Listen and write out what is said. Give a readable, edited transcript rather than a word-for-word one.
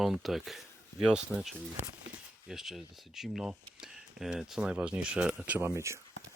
Początek wiosny, czyli jeszcze jest dosyć zimno. Co najważniejsze, trzeba mieć